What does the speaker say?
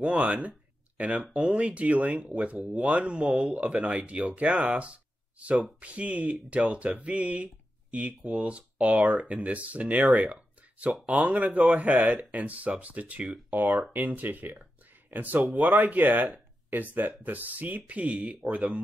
1, and I'm only dealing with 1 mole of an ideal gas, so P delta V equals R in this scenario. So I'm going to go ahead and substitute R into here. And so what I get is that the Cp, or the